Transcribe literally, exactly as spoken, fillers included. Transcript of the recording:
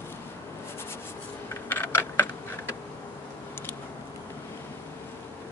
(no speech)